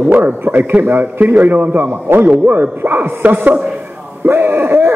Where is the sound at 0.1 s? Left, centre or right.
Right.